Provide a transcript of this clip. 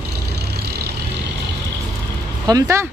Khom ta.